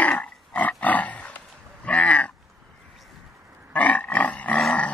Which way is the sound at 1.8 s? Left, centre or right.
Centre.